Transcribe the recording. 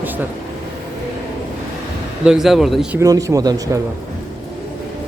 İşte. Bu da güzel bu arada. 2012 modelmiş galiba.